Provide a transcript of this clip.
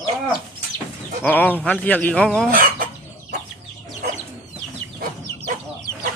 อ๋อ พันเชือกอีก อ๋อ